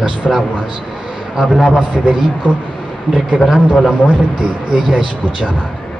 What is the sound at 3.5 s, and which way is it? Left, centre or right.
A man's voice, centre.